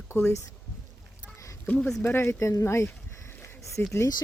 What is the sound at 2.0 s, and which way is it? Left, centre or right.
Speech, left.